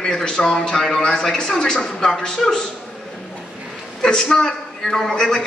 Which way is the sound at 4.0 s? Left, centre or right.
Centre.